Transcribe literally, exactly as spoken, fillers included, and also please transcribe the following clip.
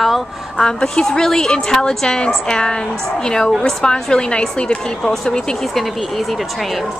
Um, but he's really intelligent and, you know, responds really nicely to people, so we think he's gonna be easy to train.